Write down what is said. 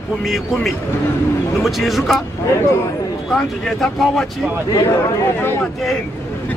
10 10. Nimukiijuka? Tukaba nitugyeta Power ki? Power 10.